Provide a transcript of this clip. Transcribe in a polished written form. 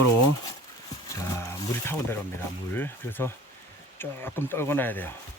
자, 물이 타고 내려옵니다. 물. 그래서 조금 떨궈놔야 돼요.